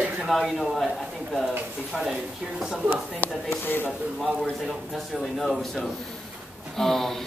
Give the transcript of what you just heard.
Came out, I think they try to hear some of the things that they say, but there's a lot of words they don't necessarily know. So.